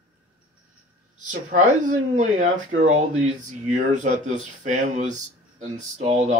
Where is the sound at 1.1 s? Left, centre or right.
Right.